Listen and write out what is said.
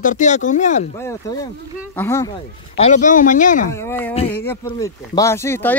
Tortilla con miel. Vaya, está bien. Ajá. Vaya. Ahí los vemos mañana. Vaya, vaya, vaya, si Dios permite. Va, sí, está bien.